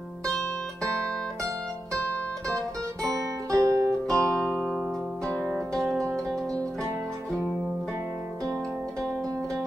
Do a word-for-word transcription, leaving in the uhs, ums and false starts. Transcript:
(no speech)